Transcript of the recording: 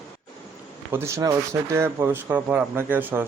প্রতিষ্ঠানের ওয়েবসাইটে প্রবেশ করার পর আপনাকে।